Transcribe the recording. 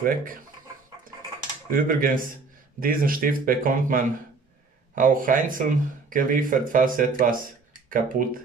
Weg. Übrigens, diesen Stift bekommt man auch einzeln geliefert, falls etwas kaputt.